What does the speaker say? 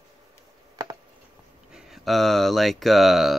Like